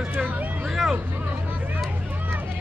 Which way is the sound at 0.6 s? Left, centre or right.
Centre.